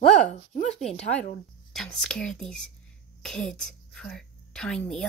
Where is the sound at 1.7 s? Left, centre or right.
Centre.